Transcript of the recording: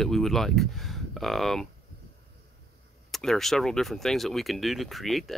That we would like. There are several different things that we can do to create that.